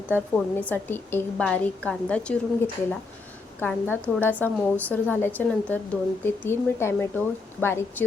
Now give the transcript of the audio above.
तर फोडणीसाठी एक बारीक कांदा चिरून घेतलेला. कांदा थोडासा मऊसर झाल्याच्या नंतर 2 ते 3 मी टॅमॅटो बारीक.